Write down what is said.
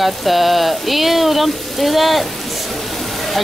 Got the, ew, don't do that. I